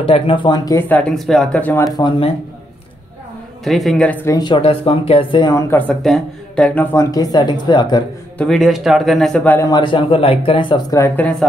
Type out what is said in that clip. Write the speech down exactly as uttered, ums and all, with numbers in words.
Techno phone की settings पे आकर जो हमारे फ़ोन में three finger screenshot है उसको हम कैसे ऑन कर सकते हैं टेक्नो फ़ोन की सेटिंग्स पे आकर। तो वीडियो स्टार्ट करने से पहले हमारे चैनल को लाइक करें, सब्सक्राइब करें।